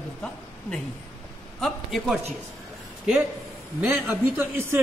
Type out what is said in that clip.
नहीं है। अब एक और चीज़ कि मैं अभी तो इस।